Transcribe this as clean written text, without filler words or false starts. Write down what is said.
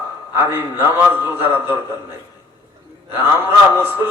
আর এই নামাজ রোজার দরকার নাই। আমরা মুসলমান।